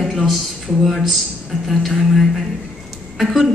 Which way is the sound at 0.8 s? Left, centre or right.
Centre.